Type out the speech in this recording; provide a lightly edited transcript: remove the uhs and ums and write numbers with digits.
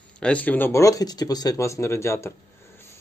А если вы наоборот хотите поставить масляный радиатор,